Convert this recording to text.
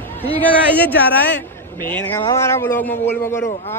ठीक है गाइस, ये जा रहा है। बहन का हमारा ब्लॉग में बोल करो।